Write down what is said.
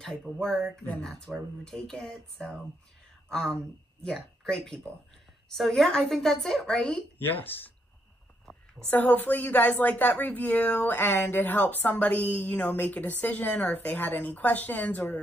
Type of work, then that's where we would take it. So, yeah, great people. So yeah, I think that's it, right? Yes. So hopefully you guys like that review and it helps somebody, you know, make a decision, or if they had any questions or